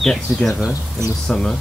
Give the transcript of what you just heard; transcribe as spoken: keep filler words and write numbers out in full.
Get together in the summer.